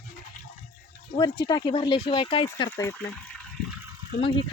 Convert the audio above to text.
वरची टाकी भरल्याशिवाय काहीच करता येत नाही. मग ही.